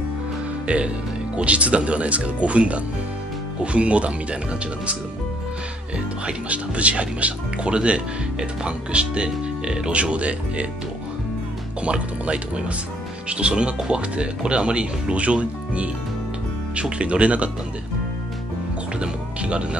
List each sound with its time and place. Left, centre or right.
0.7 s speech: right
6.2 s speech: right
11.8 s speech: right
17.0 s speech: right
18.9 s music: right